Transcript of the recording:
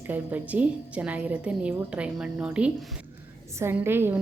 ಬಜ್ಜಿ ಚೆನ್ನಾಗಿರುತ್ತೆ, ನೀವು ಟ್ರೈ ಮಾಡಿ ನೋಡಿ. ಸಂಡೇ.